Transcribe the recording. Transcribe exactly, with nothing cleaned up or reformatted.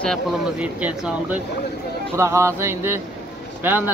Pulimiz yetgancha oldik. Xudo xohlasa endi.